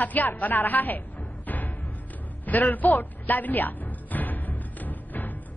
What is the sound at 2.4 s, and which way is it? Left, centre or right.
Music, left.